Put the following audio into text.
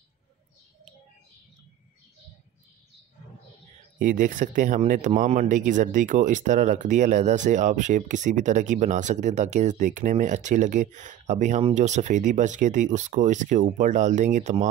ये देख सकते हैं हमने तमाम अंडे की जर्दी को इस तरह रख दिया अलहदा से। आप शेप किसी भी तरह की बना सकते हैं ताकि देखने में अच्छी लगे। अभी हम जो सफ़ेदी बच गई थी उसको इसके ऊपर डाल देंगे। तमाम।